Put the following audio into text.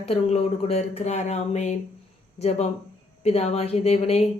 கர்த்தர் உங்களோடு கூட இருக்கிறார். ஆமேன். ஜெபம். பிதாவாகிய தேவனே,